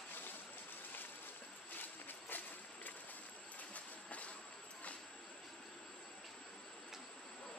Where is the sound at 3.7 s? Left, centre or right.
Left.